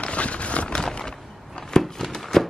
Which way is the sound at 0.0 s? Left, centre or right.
Left.